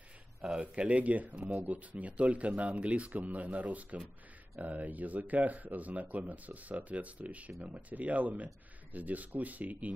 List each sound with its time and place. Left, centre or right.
0.6 s speech: right